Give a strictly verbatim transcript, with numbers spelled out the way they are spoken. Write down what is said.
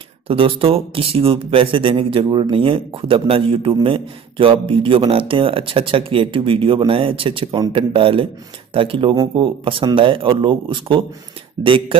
तो दोस्तों किसी को भी पैसे देने की ज़रूरत नहीं है, खुद अपना यूट्यूब में जो आप वीडियो बनाते हैं अच्छा अच्छा क्रिएटिव वीडियो बनाएं, अच्छे अच्छे कंटेंट डालें ताकि लोगों को पसंद आए और लोग उसको देखकर।